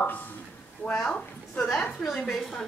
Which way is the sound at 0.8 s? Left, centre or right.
Left.